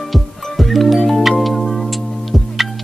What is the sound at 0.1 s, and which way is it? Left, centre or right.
Music, centre.